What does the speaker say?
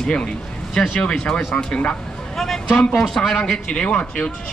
听你，这小卖超过3600，全部三个人去一个碗招。